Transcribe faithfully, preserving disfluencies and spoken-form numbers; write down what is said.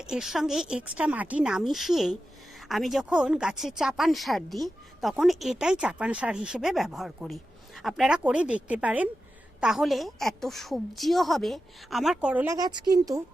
এর সঙ্গে এক্সট্রা মাটি না মিশিয়েই আমি যখন গাছে চাপান সার দিই তখন এটাই চাপান সার হিসেবে ব্যবহার করি। আপনারা করে দেখতে পারেন, তাহলে এত সবজিও হবে। আমার করলা গাছ কিন্তু।